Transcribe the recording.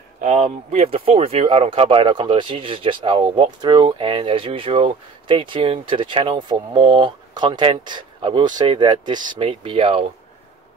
We have the full review out on carbuyer.com.sg. This is just our walkthrough, and as usual, stay tuned to the channel for more content. I will say that this may be our